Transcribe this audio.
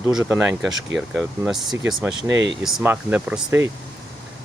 Дуже тоненька шкірка. От настільки смачний і смак непростий.